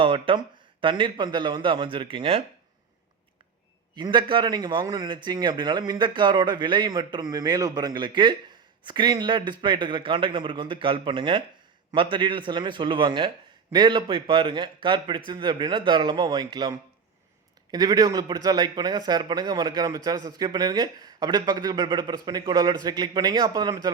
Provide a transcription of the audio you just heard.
மாவட்டம் தண்ணீர் பந்தலில் வந்து அமைஞ்சிருக்குங்க. இந்த காரை நீங்கள் வாங்கணும்னு நினைச்சீங்க அப்படின்னாலும் இந்த காரோட விலை மற்றும் மேலும் விவரங்களுக்கு ஸ்க்ரீனில் டிஸ்பிளே இருக்கிற கான்டாக்ட் நம்பருக்கு வந்து கால் பண்ணுங்கள். மற்ற டீட்டெயில்ஸ் எல்லாமே சொல்லுவாங்க. நேரில் போய் பாருங்கள். கார் பிடிச்சிருந்து அப்படின்னா தாராளமாக வாங்கிக்கலாம். இந்த வீடியோ உங்களுக்கு பிடிச்சா லைக் பண்ணுங்கள், ஷேர் பண்ணுங்கள். மறக்காம நம்ம சேனல் சப்ஸ்கிரைப் பண்ணிருங்க. அப்படியே பக்கத்துக்கு bell button press பண்ணி கூட கிளிக் பண்ணிங்க. அப்போ தான் நம்ம சேனல்.